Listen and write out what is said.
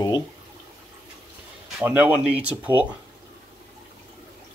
I know I need to put